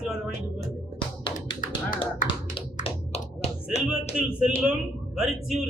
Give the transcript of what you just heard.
ஆசீர்வாதம் வாங்கிட்டு போறது. செல்வத்தில் செல்வம் வரிச்சியூர்.